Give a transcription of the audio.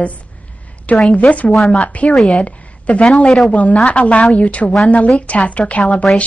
During this warm-up period, the ventilator will not allow you to run the leak test or calibration.